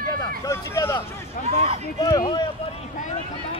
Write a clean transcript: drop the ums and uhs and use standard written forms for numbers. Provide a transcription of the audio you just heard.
Together, go together. Come back, Nicky. Go higher, buddy. Taylor, come back.